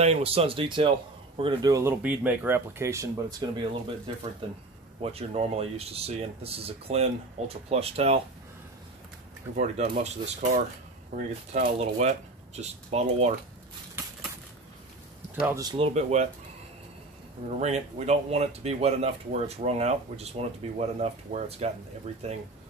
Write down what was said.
With Sun's Detail, we're going to do a little bead maker application, but it's going to be a little bit different than what you're normally used to seeing. This is a Clynn Ultra Plush towel. We've already done most of this car. We're going to get the towel a little wet, just bottle of water. The towel just a little bit wet. We're going to wring it. We don't want it to be wet enough to where it's wrung out. We just want it to be wet enough to where it's gotten everything